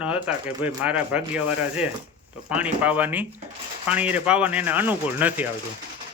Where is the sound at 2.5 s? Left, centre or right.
Centre.